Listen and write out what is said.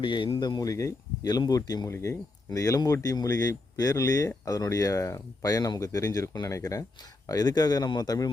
இந்த மூலிகை எலும்போட்டி மூலிகை. இந்த எலும்போட்டி மூலிகை பேர்லேயே அதனுடைய பயன் நமக்கு தெரிஞ்சிருக்கும்னு நினைக்கிறேன். எதுக்காக நம்ம தமிழ்